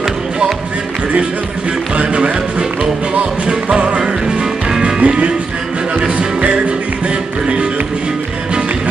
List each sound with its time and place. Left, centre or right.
3.6 s music: right
4.0 s music: right
5.0 s music: right